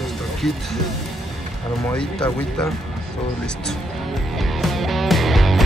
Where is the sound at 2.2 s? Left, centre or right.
Centre.